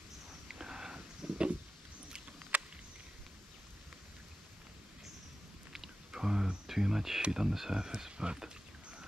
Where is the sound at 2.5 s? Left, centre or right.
Right.